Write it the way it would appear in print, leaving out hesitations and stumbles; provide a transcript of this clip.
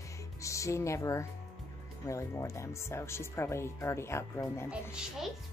She never really wore them, so she's probably already outgrown them. And Chase.